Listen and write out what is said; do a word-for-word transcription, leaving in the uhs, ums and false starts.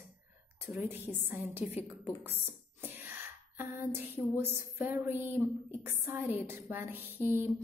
to read his scientific books. And he was very excited when he